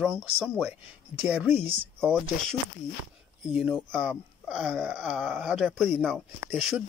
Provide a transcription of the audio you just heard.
Wrong somewhere. There is, or there should be, how do I put it now? There should